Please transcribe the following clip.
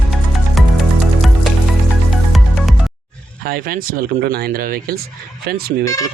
Hi friends, welcome to Nagendra Vehicles. Friends, me vehicle.